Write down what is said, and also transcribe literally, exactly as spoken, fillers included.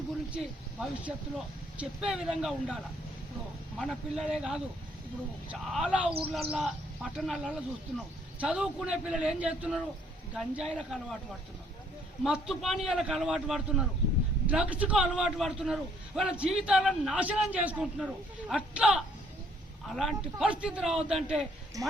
గురించి భవిష్యత్తులో చెప్పే విధంగా ఉండాలి. ఇప్పుడు మన పిల్లలే కాదు, ఇప్పుడు చాలా ఊర్లల్లో పట్టణాలలో చూస్తున్నాం, చదువుకునే పిల్లలు ఏం చేస్తున్నారు? గంజాయిలకు అలవాటు పడుతున్నారు, మత్తు పానీయాలకు అలవాటు పడుతున్నారు, డ్రగ్స్కు అలవాటు పడుతున్నారు, వాళ్ళ జీవితాలను నాశనం చేసుకుంటున్నారు. అట్లా అలాంటి పరిస్థితి రావద్దంటే.